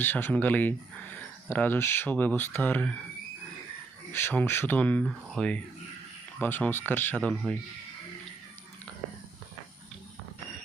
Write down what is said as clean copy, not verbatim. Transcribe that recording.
শাসনকালে রাজস্ব ব্যবস্থার সংশোধন হয় বা সংস্কার সাধন হয়।